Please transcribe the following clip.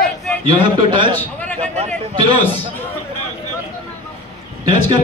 You have to touch. Firoz, touch कर।